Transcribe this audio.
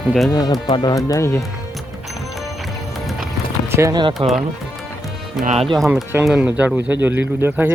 જાય પાડો જાય છે ને રખડવાનું. ને આ જો સામે ચંદનનું ઝાડવું છે, જો લીલું દેખાય છે.